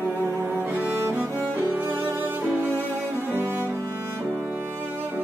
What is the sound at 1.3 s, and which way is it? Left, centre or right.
Cello, left.